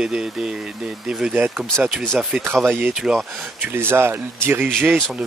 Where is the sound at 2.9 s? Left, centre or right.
Centre.